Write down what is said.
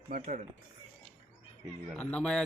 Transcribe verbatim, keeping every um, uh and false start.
మాట్లాడండి. అన్నమయ్య.